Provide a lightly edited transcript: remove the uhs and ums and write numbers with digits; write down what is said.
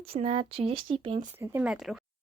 Na 35 cm.